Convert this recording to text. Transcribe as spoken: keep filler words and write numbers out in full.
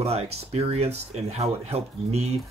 What I experienced and how it helped me.